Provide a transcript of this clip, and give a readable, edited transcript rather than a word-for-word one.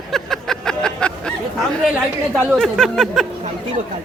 हे थांब रे, लाईट नाही चालू होते. खालती बघ, खालती.